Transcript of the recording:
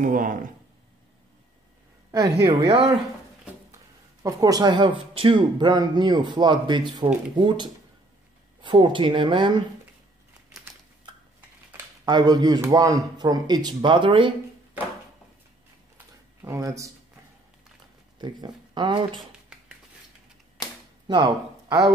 Move on. And here we are. Of course, I have two brand new flat bits for wood, 14 mm. I will use one from each battery. Now let's take them out. Now I